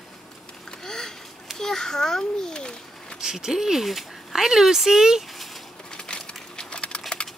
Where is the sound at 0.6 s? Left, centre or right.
Centre.